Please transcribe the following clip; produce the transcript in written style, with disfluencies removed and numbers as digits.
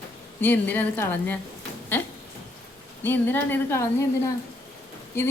നീ എന്തിനാ അത് കളഞ്ഞ? നീ എന്തിനാണ് ഇത് കളഞ്ഞ? എന്തിനാ?